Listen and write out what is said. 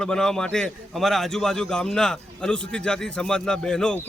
બનાવવા માટે અમારા આજુબાજુ ગામના અનુસૂચિત જાતિ સમાજના બહેનો.